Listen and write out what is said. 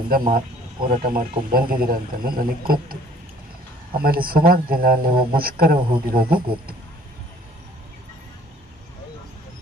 ಹೋರಾಟ ಮಾಡ್ಕೊಂಡು ಬಂದಿದ್ದೀರ ಅಂತಲೂ ನನಗೆ ಗೊತ್ತು. ಆಮೇಲೆ ಸುಮಾರು ದಿನ ನೀವು ಮುಷ್ಕರ ಹೂಡಿರೋದು ಗೊತ್ತು.